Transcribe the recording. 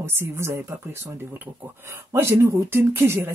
Aussi, vous n'avez pas pris soin de votre corps. Moi, j'ai une routine que j'ai.